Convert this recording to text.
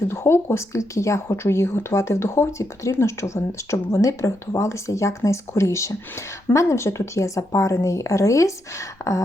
Духовку, оскільки я хочу їх готувати в духовці, потрібно, щоб вони приготувалися якнайскоріше. У мене вже тут є запарений рис.